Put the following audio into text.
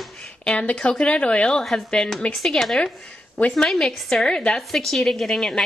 and the coconut oil have been mixed together with my mixer. That's the key to getting it nice.